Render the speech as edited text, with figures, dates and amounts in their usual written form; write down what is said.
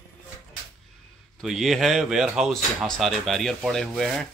तो ये है वेयर हाउस जहाँ सारे बैरियर पड़े हुए हैं।